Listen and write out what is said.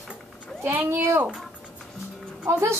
Dang you! Oh, this